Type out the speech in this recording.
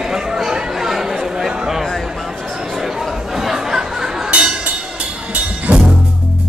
I came as a wife of a guy who bounces in a strip club.